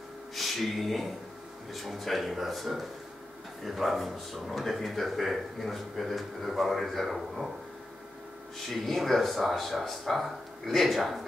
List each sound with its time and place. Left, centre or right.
0.4 s speech: centre
8.6 s speech: centre